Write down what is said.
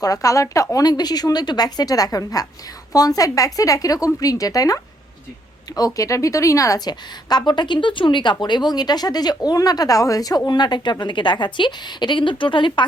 করা। কালারটা অনেক বেশি সুন্দর। একটু ব্যাক সাইডটা দেখাবেন। হ্যাঁ, front side back side একই রকম প্রিন্টের, তাই না? জি। ওকে, এটার ভিতরে ইনার আছে। কাপড়টা কিন্তু চুনরি কাপড় এবং এটার সাথে যে ওড়নাটা দেওয়া হয়েছে, ওড়নাটা একটু আপনাদেরকে দেখাচ্ছি। এটা কিন্তু টোটালি।